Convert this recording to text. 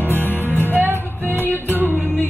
Everything you do to me.